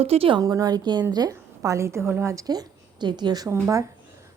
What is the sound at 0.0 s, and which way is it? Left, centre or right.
A woman's voice, right.